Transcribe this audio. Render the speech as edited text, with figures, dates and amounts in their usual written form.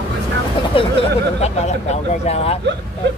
Thử thách là đầu coi sao hả?